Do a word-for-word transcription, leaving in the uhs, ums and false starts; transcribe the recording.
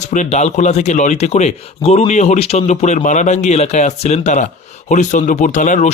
দিনাজপুরের ডালখোলা থেকে লরিতে করে গরু নিয়ে হরিশ্চন্দ্রপুরের মারাডাঙ্গি এলাকায় আসছিলেন তারা। হরিশ্চন্দ্রপুর থানার।